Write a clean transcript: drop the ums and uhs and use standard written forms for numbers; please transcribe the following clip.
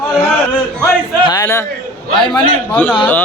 Hi అన్న.